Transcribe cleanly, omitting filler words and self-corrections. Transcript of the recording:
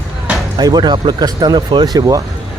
आई but आपलं कष्टानं फळ शे बुवा.